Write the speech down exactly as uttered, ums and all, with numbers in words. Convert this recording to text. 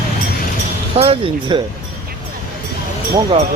사야지, 이제. 뭔가.